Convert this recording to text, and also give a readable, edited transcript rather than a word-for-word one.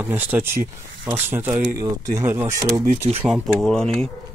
Mně stačí vlastně tady tyhle dva šrouby, ty už mám povolený.